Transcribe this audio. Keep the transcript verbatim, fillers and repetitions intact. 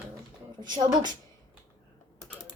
Doğru. Çabuk.